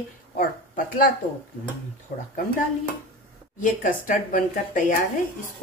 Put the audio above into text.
और पतला तो थोड़ा कम डालिए। ये कस्टर्ड बनकर तैयार है। इसको।